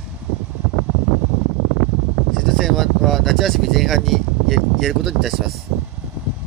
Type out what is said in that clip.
瀬戸線は夏休み前半にやることにいたします。